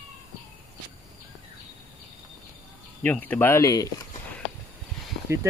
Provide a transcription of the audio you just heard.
Jom kita balik. Kita.